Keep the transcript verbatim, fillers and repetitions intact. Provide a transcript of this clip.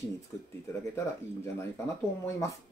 に作っていただけたらいいんじゃないかなと思います。